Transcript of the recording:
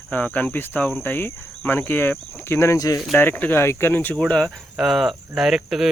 కనిపిస్తూ ఉంటాయి. మనకి కింద నుంచి డైరెక్ట్గా ఇక్కడ నుంచి కూడా డైరెక్ట్గా.